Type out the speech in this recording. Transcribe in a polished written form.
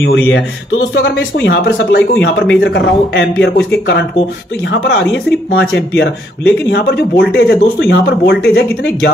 हो रही है। तो दोस्तों अगर मैं इसको यहां पर सप्लाई को यहां पर मेजर कर रहा हूं एम्पियर को, इसके करंट को, तो यहां पर आ रही है सिर्फ 5 एम्पियर। लेकिन यहां पर जो वोल्टेज है दोस्तों, यहां पर वोल्टेज है कितने,